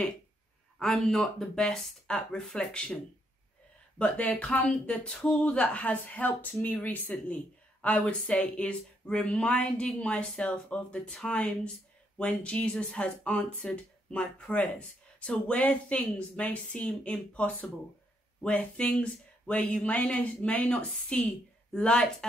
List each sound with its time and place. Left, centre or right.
0.7 s speech: centre
4.0 s speech: left